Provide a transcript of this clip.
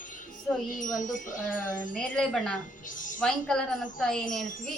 So ಈ ಒಂದು ನೇರಳೆ ಬಣ್ಣ, ವೈನ್ ಕಲರ್ ಅನ್ನಂತ ಏನು ಹೇಳ್ತೀವಿ.